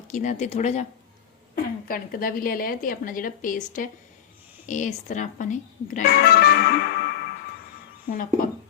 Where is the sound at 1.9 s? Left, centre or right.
Left.